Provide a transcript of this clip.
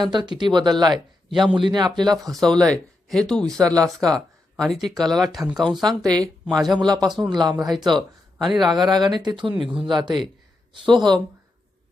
नंतर किती बदललाय, या मुलीने आपल्याला फसवलंय हे तू विसरलास का? आणि ती कलाला ठणकावून सांगते, माझ्या मुलापासून लांब राहायचं, आणि रागारागाने तेथून निघून जाते. सोहम.